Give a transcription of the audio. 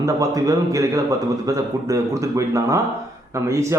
அந்த 10 பேரும் கீழே கீழே 10 10 பேர்த்த கொடுத்துட்டு போயிட்டு இருந்தாங்கன்னா நம்ம ஈஸியாக.